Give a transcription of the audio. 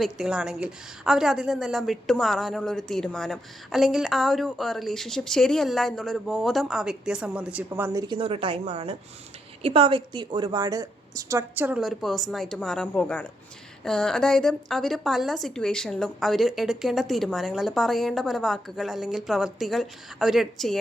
വ്യക്തികളാണെങ്കിൽ അവരതിൽ നിന്നെല്ലാം വിട്ടുമാറാനുള്ളൊരു തീരുമാനം, അല്ലെങ്കിൽ ആ ഒരു റിലേഷൻഷിപ്പ് ശരിയല്ല എന്നുള്ളൊരു ബോധം ആ വ്യക്തിയെ സംബന്ധിച്ച് ഇപ്പോൾ വന്നിരിക്കുന്ന ഒരു ടൈമാണ്. ഇപ്പോൾ ആ വ്യക്തി ഒരുപാട് സ്ട്രക്ചറുള്ളൊരു പേഴ്സണായിട്ട് മാറാൻ പോകുകയാണ്. അതായത് അവർ പല സിറ്റുവേഷനിലും അവർ എടുക്കേണ്ട തീരുമാനങ്ങൾ, അല്ലെങ്കിൽ പറയേണ്ട പല വാക്കുകൾ, അല്ലെങ്കിൽ പ്രവൃത്തികൾ അവർ ചെയ്യേണ്ട.